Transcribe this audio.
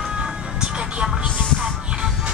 Jika dia menginginkannya.